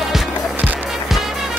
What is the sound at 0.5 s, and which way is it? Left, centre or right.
Music, right.